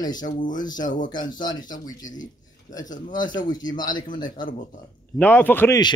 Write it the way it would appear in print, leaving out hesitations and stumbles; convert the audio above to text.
يسوي وانسى هو كإنسان يسوي كذي، ما يسوي شيء، ما عليك منه يخربط. نافخ ريشه.